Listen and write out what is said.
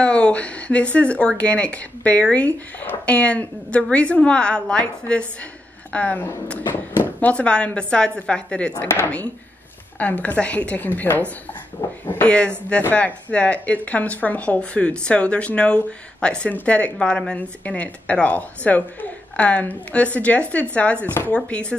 So this is organic berry, and the reason why I liked this multivitamin, besides the fact that it's a gummy, because I hate taking pills, is the fact that it comes from Whole Foods. So there's no like synthetic vitamins in it at all. So the suggested size is 4 pieces.